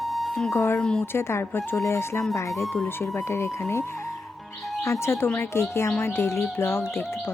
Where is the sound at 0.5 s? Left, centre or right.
Left.